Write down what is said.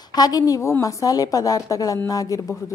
ಹಾಗೆ ನೀವು ಮಸಾಲೆ ಪದಾರ್ಥಗಳನ್ನಾಗಿರಬಹುದು.